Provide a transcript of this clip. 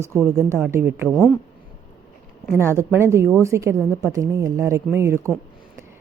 ஸ்கூலுக்குன்னு தாட்டி விட்டுருவோம். ஏன்னா அதுக்கு மேலே இந்த யோசிக்கிறது வந்து பார்த்திங்கன்னா எல்லாருக்குமே இருக்கும்.